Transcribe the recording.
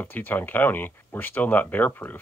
Teton County were still not bear-proof.